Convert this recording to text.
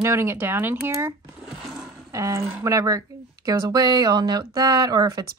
Noting it down in here, and whenever it goes away, I'll note that, or if it's